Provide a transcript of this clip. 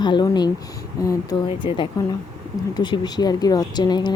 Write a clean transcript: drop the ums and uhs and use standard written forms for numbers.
ভালো নেই। তো এই যে দেখো না, টুসি পিসি আর কি রথ টেনে এখানে।